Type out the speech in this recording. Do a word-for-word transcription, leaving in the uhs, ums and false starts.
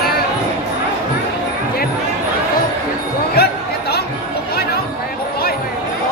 เจ็ด หก เจ็ดสองหกร้อยน้องหกร้อย